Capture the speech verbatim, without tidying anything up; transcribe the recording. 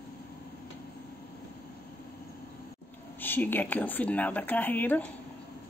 Cheguei aqui no final da carreira.